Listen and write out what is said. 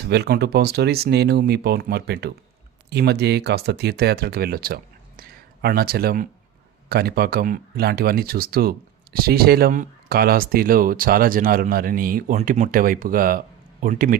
Welcome to Pavan stories. నేను మీ పవన్ కుమార్ పెంటు. ఈ మధ్య కాస్త తీర్థయాత్రకు వెళ్ళొచ్చాం. అరుణాచలం, కాణిపాకం లాంటివన్నీ చూస్తూ శ్రీశైలం కాళహస్తిలో చాలా జనాలు ఉన్నారని ఒంటిమిట్ట వైపుగా.